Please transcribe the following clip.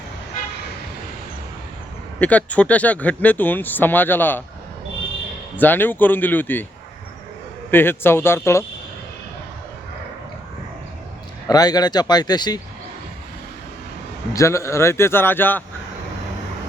एका छोट्याशा घटनेतून समाजाला जाणीव करून दिली होती, ते हे चवदार तळं. रायगडाच्या पायथ्याशी रयतेचा राजा.